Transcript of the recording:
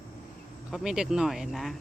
เขามีเด็กน้อยนะ